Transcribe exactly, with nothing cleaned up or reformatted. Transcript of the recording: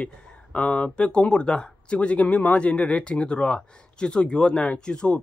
དཔེ ཀོང པོར ད གཅིག པ གཅིག གི མི མང ཅིག འདྲ རེད དྲན གྱི འདུག ར། སྤྱི ཚོགས འགྱུར བ དང སྤྱི ཚོགས།